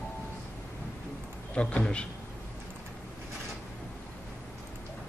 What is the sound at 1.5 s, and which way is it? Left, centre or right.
Speech, centre.